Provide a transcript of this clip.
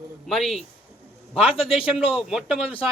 మరి భారతదేశంలో మొట్టమొదటిసారి.